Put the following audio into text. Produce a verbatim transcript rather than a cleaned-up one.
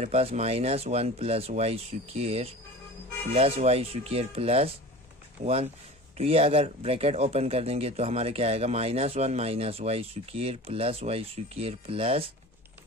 पास minus one plus y square plus y square plus one। तो ये अगर bracket open कर देंगे तो हमारे क्या आएगा? Minus one minus y square plus y square plus।